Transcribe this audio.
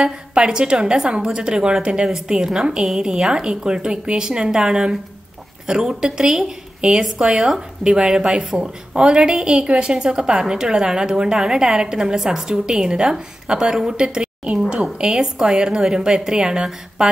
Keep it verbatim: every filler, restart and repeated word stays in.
പഠിച്ചിട്ടുണ്ട് സമഭുജ ത്രികോണത്തിന്റെ വിസ്തീർണം area equal to equation എന്താണ്? Root three A square divide by four. Already ഈ ഇക്വേഷൻസ് ഒക്കെ പറഞ്ഞിട്ടുള്ളതാണ്, അതുകൊണ്ടാണ് ഡയറക്റ്റ് നമ്മൾ സബ്സ്റ്റിറ്റ്യൂട്ട് ചെയ്യുന്നത്. അപ്പോൾ root three into A square എന്ന് വരുമ്പോൾ എത്രയാണ്?